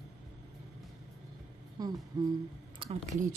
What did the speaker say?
Угу. Отлично.